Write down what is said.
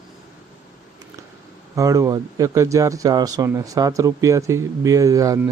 હળવદ 1407 રૂપિયાથી 2000.